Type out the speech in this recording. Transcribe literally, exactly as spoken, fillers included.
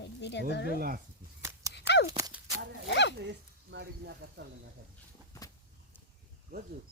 দুইটা ধরো। আছে।